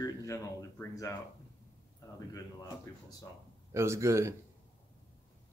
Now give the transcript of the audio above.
In general, it brings out the good in a lot of people. So it was good.